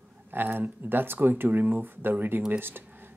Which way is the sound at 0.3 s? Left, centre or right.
Right.